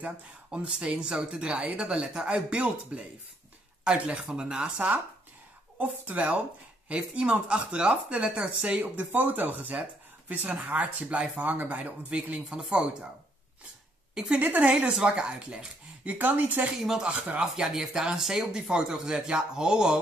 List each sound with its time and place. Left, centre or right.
0.5 s speech: right
5.8 s speech: right
14.4 s speech: right
14.8 s speech: centre
16.1 s speech: right
17.4 s speech: centre